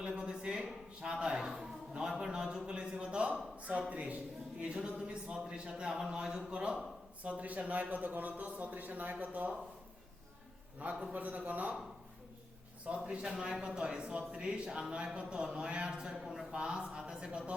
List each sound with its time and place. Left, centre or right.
0.0 s a sound: centre
2.6 s a man's voice: centre
11.1 s a man's voice: right
13.3 s speech: centre